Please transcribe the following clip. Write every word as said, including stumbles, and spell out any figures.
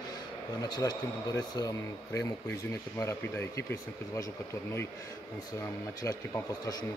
În același timp îmi doresc să creăm o coeziune cât mai rapidă a echipei. Sunt câțiva jucători noi, însă în același timp am păstrat și un